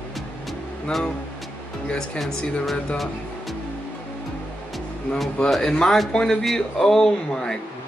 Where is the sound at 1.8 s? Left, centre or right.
Centre.